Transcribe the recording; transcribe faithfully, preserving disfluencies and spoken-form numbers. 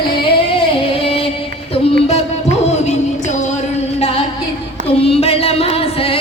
തുമ്പപ്പൂവിൻ ചോറുണ്ടാക്കി കുമ്പളമാസ.